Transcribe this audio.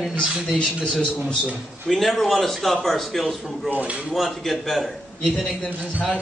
İçin değişim de söz konusu. We never want to stop our skills from growing. We want to get better. Yeteneklerimizin her